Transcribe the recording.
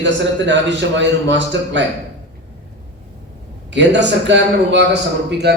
വികസനത്തിനാവശ്യമായൊരു master plan കേന്ദ്ര സർക്കാരിന് മുമ്പാകെ സമർപ്പിക്കാൻ.